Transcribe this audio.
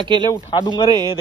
अकेले उठा दूंगा रे।